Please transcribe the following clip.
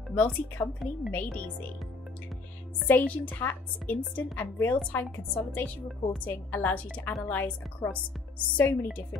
Multi-company made easy. Sage Intacct's instant and real-time consolidated reporting allows you to analyze across so many different